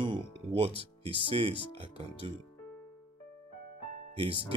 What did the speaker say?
What He says I can do. His.